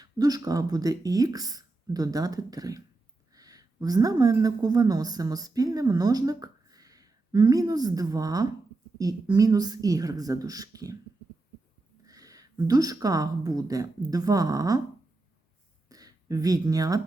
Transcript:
В дужках буде х додати 3. В знаменнику виносимо спільний множник мінус 2 і мінус y за дужки. В дужках буде 2 відняти.